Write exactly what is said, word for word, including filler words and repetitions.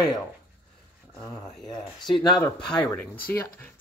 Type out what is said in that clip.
Oh, yeah. See, now they're pirating. See,